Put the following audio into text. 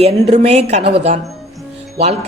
என்றுமே கனவுதான். வாழ்க்கை.